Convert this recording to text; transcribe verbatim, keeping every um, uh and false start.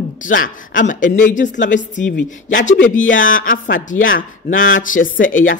Da ama ɛnɛ Gistlovers T V yɛagye baabiara afa deɛ a na kyerɛ sɛ ɛyɛ.